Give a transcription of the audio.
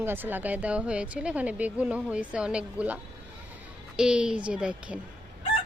গাছ লাগাই দেওয়া হয়েছিল, এখানে বেগুনও হয়েছে অনেকগুলা। এই যে দেখেন।